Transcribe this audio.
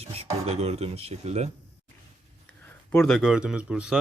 Burada gördüğümüz şekilde. Burada gördüğümüz Bursa.